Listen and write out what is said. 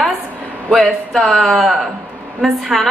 With Miss Hannah.